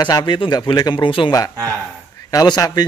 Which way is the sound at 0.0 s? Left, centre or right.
Left.